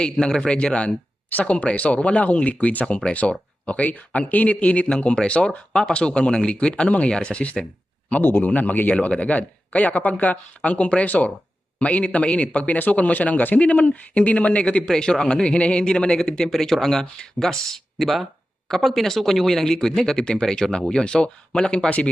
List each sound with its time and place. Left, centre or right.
0.0 s speech: centre
8.2 s speech: left
8.4 s speech: left
9.0 s speech: left
14.8 s speech: centre
21.8 s speech: left